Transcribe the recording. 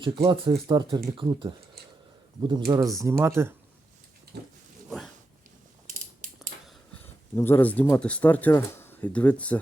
Чи клацає стартер, не круто. Будемо зараз знімати. Будемо зараз знімати стартера і дивитися.